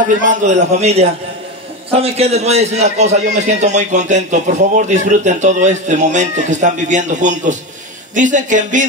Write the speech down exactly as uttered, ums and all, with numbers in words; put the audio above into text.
Filmando de la familia. ¿Saben qué? Les voy a decir una cosa, yo me siento muy contento. Por favor, disfruten todo este momento que están viviendo juntos. Dicen que en vida